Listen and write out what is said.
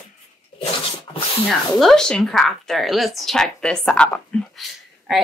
Now, Lotioncrafter, let's check this out. All right,